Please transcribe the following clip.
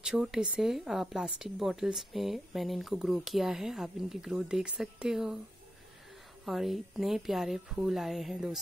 छोटे से plastic bottles में मैंने इनको ग्रो किया है। आप इनकी ग्रोथ देख सकते हो और इतने प्यारे फूल आए हैं दोस्तों।